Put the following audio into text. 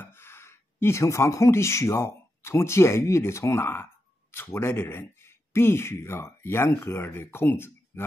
疫情防控的需要，从监狱里从哪出来的人，必须要严格的控制。